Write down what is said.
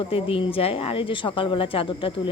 দিন যায়। আর এই যে সকালবেলা চাদরটা তুলে।